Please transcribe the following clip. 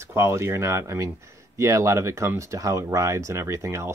Quality or not. I mean, yeah, a lot of it comes to how it rides and everything else.